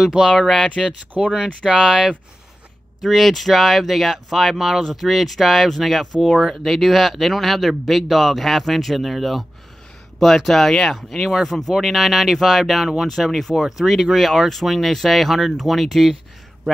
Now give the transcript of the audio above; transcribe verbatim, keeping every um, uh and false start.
Power ratchets, quarter inch drive, three eighths drive. They got five models of three eighths drives, and they got four. They do have. They don't have their big dog half inch in there though. But uh, yeah, anywhere from forty-nine ninety-five down to one seventy-four. Three degree arc swing, they say, hundred twenty tooth.